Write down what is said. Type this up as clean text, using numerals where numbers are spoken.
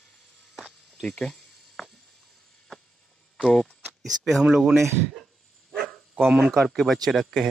ठीक है, तो इस पे हम लोगों ने कॉमन कार्प के बच्चे रखे हैं।